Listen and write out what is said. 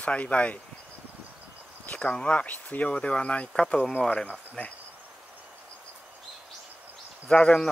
栽培期間は必要ではないかと思われますね。座禅の。